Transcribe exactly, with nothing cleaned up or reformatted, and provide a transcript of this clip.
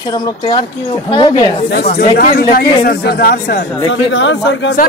हम लोग तैयार किए, हो गया। लेकिन लेकिन लेकिन।